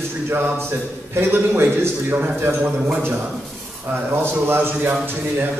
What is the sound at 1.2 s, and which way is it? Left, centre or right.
A man's voice, right.